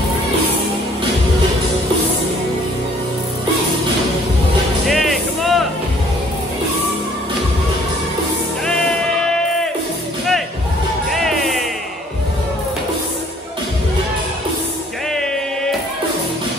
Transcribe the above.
Yeah, come on. Jay! Hey! Jay! Jay!